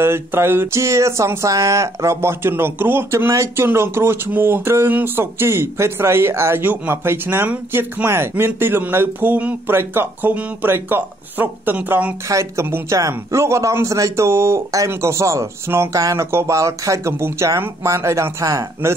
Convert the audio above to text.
ត្រូវជាសង្សាររបស់ជនរងគ្រោះ។ ចំណែកជនរងគ្រោះឈ្មោះទ្រើងសុកជី ភេទស្រី អាយុ20ឆ្នាំ ជាតិខ្មែរ មានទីលំនៅភូមិព្រែកកក់ ឃុំព្រែកកក់ ស្រុកស្ទឹងត្រង់ ខេត្តកំពង់ចាម។ លោកឧត្តមសេនីយ៍តូអែមកុសល ស្នងការនគរបាលខេត្តកំពង់ចាម បានឲ្យដឹងថា នៅ